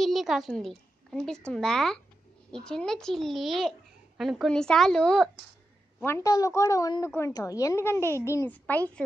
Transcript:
చిల్లి కాసుంది, కనిపిస్తుందా? ఈ చిన్న చిల్లి మనం కొన్నిసార్లు వంటల్లో కూడా వండుకుంటాం, ఎందుకంటే దీని స్పైస్.